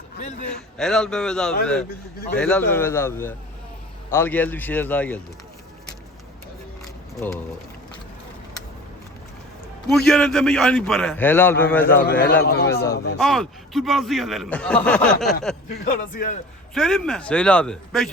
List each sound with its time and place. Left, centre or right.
0.4 s a man's voice: centre
7.2 s a man's voice: centre
9.9 s a man's voice: centre
12.0 s speech: left
13.1 s a man's voice: centre
15.9 s speech: left
16.7 s a man's voice: centre